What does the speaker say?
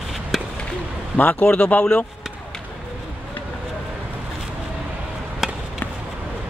Más corto, Paulo.